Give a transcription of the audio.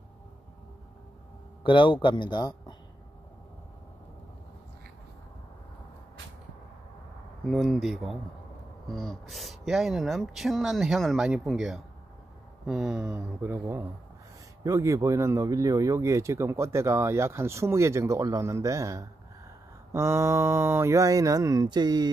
그라우카입니다. 눈디고, 이 아이는 엄청난 향을 많이 풍겨요. 그리고 여기 보이는 노빌리오, 여기에 지금 꽃대가 약 한 20개 정도 올라왔는데, 이 아이는 저희